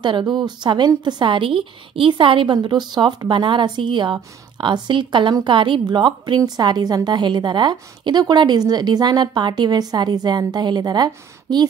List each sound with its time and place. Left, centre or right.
0.0 s a woman's voice: right